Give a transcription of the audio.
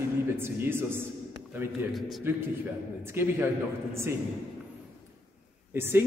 Die Liebe zu Jesus, damit ihr glücklich werdet. Jetzt gebe ich euch noch den Segen. Es segne